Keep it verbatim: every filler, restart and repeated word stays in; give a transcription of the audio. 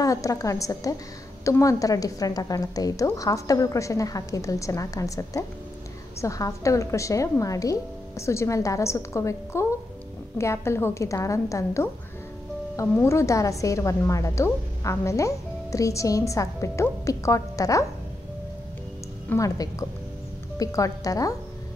ಹತ್ರ ಕಾಣಿಸುತ್ತೆ, ತುಂಬ ಒಂಥರ ಡಿಫ್ರೆಂಟಾಗಿ ಕಾಣುತ್ತೆ ಇದು. ಹಾಫ್ ಡಬಲ್ ಕ್ರೋಶೆನೇ ಹಾಕಿ ಇದ್ರಲ್ಲಿ ಚೆನ್ನಾಗಿ ಕಾಣಿಸುತ್ತೆ. So half double crochet ಮಾಡಿ ಸೂಜಿ ಮೇಲೆ ದಾರ ಸುತ್ಕೋಬೇಕು. ಗ್ಯಾಪಲ್ಲಿ ಹೋಗಿ ದಾರನ ತಂದು ಮೂರು ದಾರ ಸೇರಿ ಒಂದು ಮಾಡೋದು. ಆಮೇಲೆ ತ್ರೀ ಚೈನ್ಸ್ ಹಾಕ್ಬಿಟ್ಟು ಪಿಕಾಟ್ ಥರ ಮಾಡಬೇಕು. ಪಿಕಾಟ್ ಥರ.